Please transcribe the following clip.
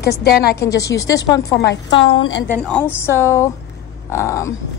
Because then I can just use this one for my phone, and then also